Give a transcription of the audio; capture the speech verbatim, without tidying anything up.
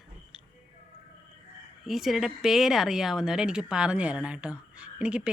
ഈ ചെടിയുടെ പേരറിയാവുന്നവരെ എനിക്ക് പറഞ്ഞു തരണം കേട്ടോ. എനിക്ക്.